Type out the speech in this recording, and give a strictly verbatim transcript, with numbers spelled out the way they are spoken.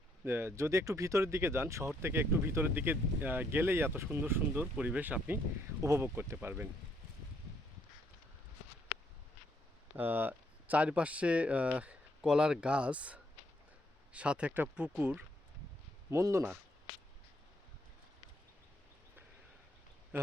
যদি একটু ভিতরের দিকে যান, শহর থেকে একটু ভিতরের দিকে গেলেই এত সুন্দর সুন্দর পরিবেশ আপনি উপভোগ করতে পারবেন। চারপাশে কলার গাছ, সাথে একটা পুকুর, মন্দ না।